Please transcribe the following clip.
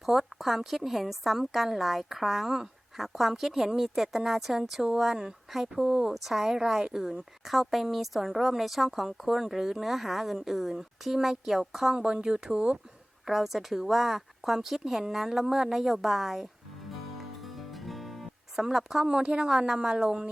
โพสต์ความคิดเห็นซ้ำกันหลายครั้ง หากความคิดเห็นมีเจตนาเชิญชวน ให้ผู้ใช้รายอื่น เข้าไปมีส่วนร่วมในช่องของคุณหรือเนื้อหาอื่น ๆ ที่ไม่เกี่ยวข้องบน YouTube เราจะถือว่าความคิดเห็นนั้นละเมิดนโยบาย สำหรับข้อมูลที่น้องออนนำมาลง